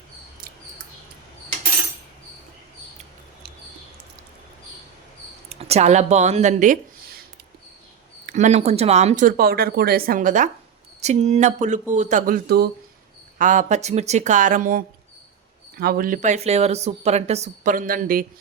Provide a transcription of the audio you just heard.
చాలా బాగుందండి. మనం కొంచెం ఆమ్చూర్ పౌడర్ కూడా వేసాం కదా, చిన్న పులుపు తగులుతూ ఆ పచ్చిమిర్చి కారము, ఆ ఉల్లిపాయ ఫ్లేవర్ సూపర్ అంటే సూపర్ ఉందండి.